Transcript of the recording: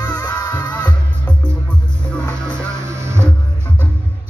Como testigo que no se olvida.